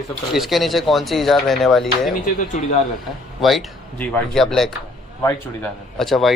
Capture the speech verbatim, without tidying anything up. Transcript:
इसके नीचे कौन सी इजार रहने वाली है? नीचे तो चूड़ीदार रहता है। वाइट जी, वाइट या ब्लैक? वाइट चूड़ीदार रहता है। अच्छा, वाइट।